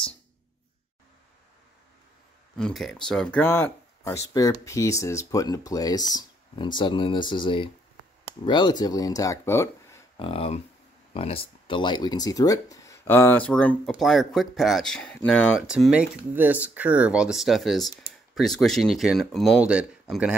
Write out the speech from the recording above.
Okay, so I've got our spare pieces put into place, and suddenly this is a relatively intact boat, minus the light we can see through it. So we're going to apply our QuikPatch. Now, to make this curve, all this stuff is pretty squishy and you can mold it. I'm going to